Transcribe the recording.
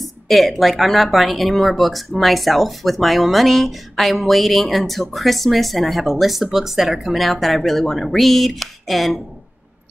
It. Like, I'm not buying any more books myself with my own money. I'm waiting until Christmas, and I have a list of books that are coming out that I really want to read, and